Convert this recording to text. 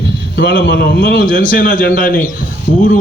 ఇవాళ మనం అందరం జనసేన జెండాని ఊరు.